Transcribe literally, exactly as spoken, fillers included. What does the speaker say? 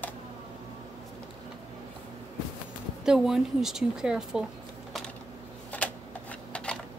The one who's too careful.